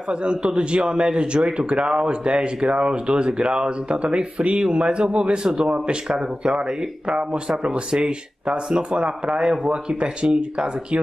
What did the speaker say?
Fazendo todo dia uma média de 8 graus, 10 graus, 12 graus, então tá bem frio, mas eu vou ver se eu dou uma pescada qualquer hora aí pra mostrar pra vocês, tá? Se não for na praia, eu vou aqui pertinho de casa aqui.